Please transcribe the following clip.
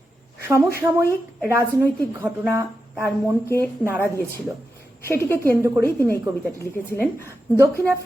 সমসাময়িক রাজনৈতিক ঘটনা তার মনকে নাড়া দিয়েছিল, সেটিকে কেন্দ্র করেই তিনি এই কবিতাটি লিখেছিলেন। দক্ষিণ।